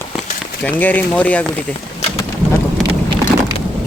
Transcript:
ಕೆಂಗೇರಿ ಮೋರಿ ಆಗ್ಬಿಟ್ಟಿದೆ. ಹಾಕು.